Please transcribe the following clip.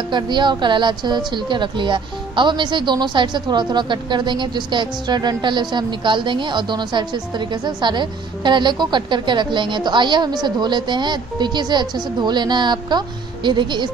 कर दिया और करेला अच्छे से छिल के रख लिया। अब हम इसे दोनों साइड से थोड़ा थोड़ा कट कर देंगे, जिसका एक्स्ट्रा डंठल है उसे हम निकाल देंगे और दोनों साइड से इस तरीके से सारे करेले को कट करके रख लेंगे। तो आइए हम इसे धो लेते हैं। देखिए इसे अच्छे से धो लेना है आपका। ये देखिए इस